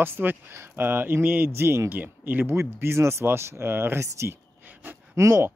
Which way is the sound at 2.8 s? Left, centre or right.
Right.